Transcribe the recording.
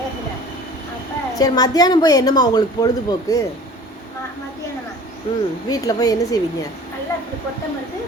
அப்போ சரி, மத்தியானம் போய் என்னம்மா உங்களுக்கு பொழுதுபோக்கு? மத்தியானமா? வீட்டில் போய் என்ன செய்வீங்க? நல்லா இப்படி கொத்தமல்லி.